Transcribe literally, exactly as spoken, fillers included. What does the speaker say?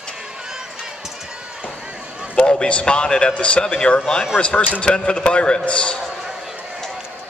Ball will be spotted at the seven-yard line, where it's first and ten for the Pirates.